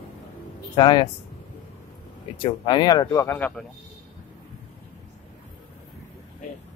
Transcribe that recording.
Sana ya. Hijau. Nah, ini ada dua kan kabelnya.